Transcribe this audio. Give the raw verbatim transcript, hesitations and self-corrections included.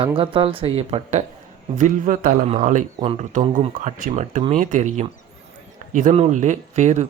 தங்கத்தால் செய்யப்பட்ட வில்வ தல மாலை ஒன்று தொங்கும் காட்சி மட்டுமே தெரியும். இதனுள்ளே வேறு.